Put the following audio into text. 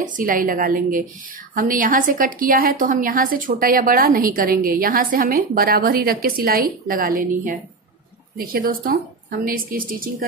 सिलाई लगा लेंगे। हमने यहाँ से कट किया है तो हम यहाँ से छोटा या बड़ा नहीं करेंगे, यहाँ से हमें बराबर ही रख के सिलाई लगा लेनी है। देखिए दोस्तों, हमने इसकी स्टिचिंग कर।